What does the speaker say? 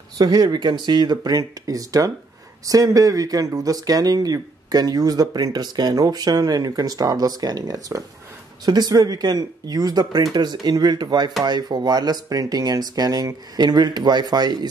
So here we can see the print is done. Same way we can do the scanning. You can use the printer scan option and you can start the scanning as well. So this way we can use the printer's inbuilt Wi-Fi for wireless printing and scanning. Inbuilt Wi-Fi is